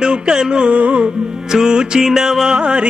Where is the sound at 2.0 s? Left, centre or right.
Centre.